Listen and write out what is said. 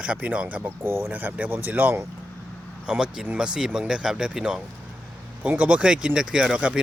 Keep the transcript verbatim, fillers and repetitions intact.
ครับพี่น้องครับบักโกนะครับเดี๋ยวผมสิลอง เอามากินมาซีเบิ่งเด้อครับเด้อพี่น้อง ผมก็บ่เคยกินจักเทื่อดอกครับพี่